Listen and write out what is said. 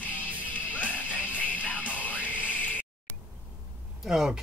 Okay.